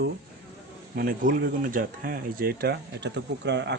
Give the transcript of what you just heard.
মানে গোল বেগুনের জাত। হ্যাঁ, এই যে এটা তো পোকা।